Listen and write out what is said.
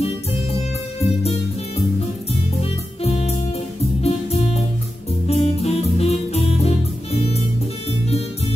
(no speech)